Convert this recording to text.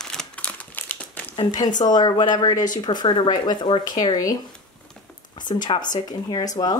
And pencil or whatever it is you prefer to write with or carry. Some chapstick in here as well.